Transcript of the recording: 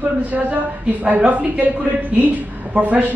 Ms. Shaza, if I roughly calculate each professional.